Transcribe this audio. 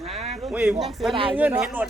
อุ้ย เพิ่นมีเงินเห็นรถ